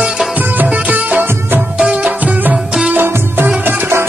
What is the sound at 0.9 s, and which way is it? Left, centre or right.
Music, right.